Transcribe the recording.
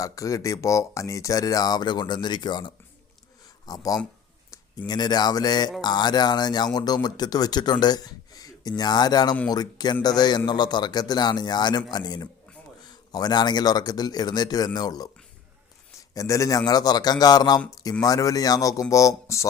ചക്ക കിട്ടിയപ്പോൾ അനീച്ചാർ രാവിലെ കൊണ്ടുവന്നിരിക്കുവാണ്. അപ്പം ഇങ്ങനെ രാവിലെ ആരാണ്, ഞാൻ കൊണ്ട് മുറ്റത്ത് വെച്ചിട്ടുണ്ട്, ഇനി ആരാണ് മുറിക്കേണ്ടത് എന്നുള്ള തർക്കത്തിലാണ് ഞാനും അനിയനും. അവനാണെങ്കിൽ ഉറക്കത്തിൽ എഴുന്നേറ്റ് വന്നേ ഉള്ളൂ. എന്തായാലും ഞങ്ങളുടെ തർക്കം കാരണം ഇമ്മാനുവൽ ഞാൻ നോക്കുമ്പോൾ.